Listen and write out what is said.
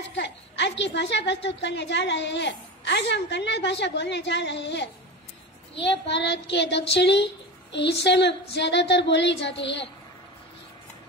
आज की भाषा प्रस्तुत करने जा रहे हैं। आज हम कन्नड़ भाषा बोलने जा रहे हैं। ये भारत के दक्षिणी हिस्से में ज्यादातर बोली जाती है।